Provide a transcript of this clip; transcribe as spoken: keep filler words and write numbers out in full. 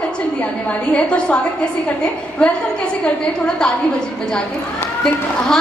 कंचन दी आने वाली है, तो स्वागत कैसे करते हैं, welcome कैसे करते हैं, थोड़ा ताली बज बजा के। हाँ।